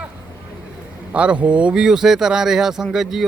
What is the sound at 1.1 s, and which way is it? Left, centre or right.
Speech, centre.